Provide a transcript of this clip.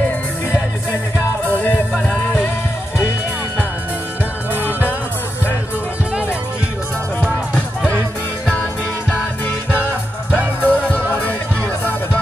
Chi se ne cavolo e banane. E nina, nina, nina, bello l'amore chi lo sape fa. E nina, nina, nina, bello l'amore chi lo sape fa.